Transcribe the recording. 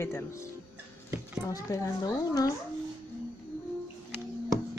Pétalos. Vamos pegando uno.